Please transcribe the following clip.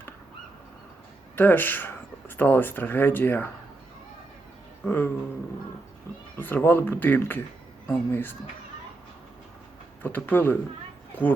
Теж сталася трагедія. Зривали будинки навмисно. Потопили кур.